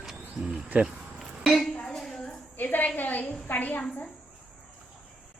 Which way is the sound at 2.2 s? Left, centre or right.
Left.